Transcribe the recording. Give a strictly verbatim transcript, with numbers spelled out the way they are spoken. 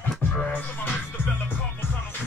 So my wrist developed carpal tunnel.